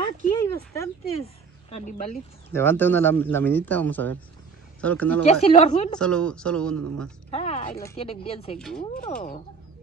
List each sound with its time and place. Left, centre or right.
0.4 s speech: centre
2.5 s speech: centre
5.2 s a woman's voice: centre
5.9 s speech: centre
7.2 s speech: centre
8.5 s speech: centre
8.8 s a woman's voice: centre